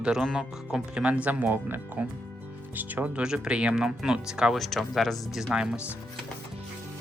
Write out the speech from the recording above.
Подарунок комплімент замовнику. Що дуже приємно. Ну, цікаво, що зараз дізнаємось.